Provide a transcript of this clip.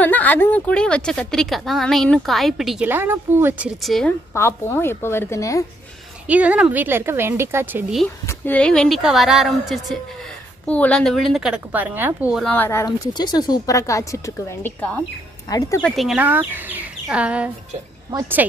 வந்து அதுங்க கூட வச்ச கத்திரிக்காய் தான். ஆனால் இன்னும் காய் பிடிக்கல, ஆனால் பூ வச்சிருச்சு. பார்ப்போம் எப்போ வருதுன்னு. இது வந்து நம்ம வீட்டில் இருக்க வெண்டைக்காய் செடி. இதுலேயும் வெண்டைக்காய் வர ஆரம்பிச்சிருச்சு. பூவெல்லாம் அந்த விழுந்து கிடக்கு பாருங்க, பூவெல்லாம் வர ஆரம்பிச்சிருச்சு. ஸோ சூப்பராக காய்ச்சிட்ருக்கு வெண்டைக்காய். அடுத்து பார்த்தீங்கன்னா மொச்சை.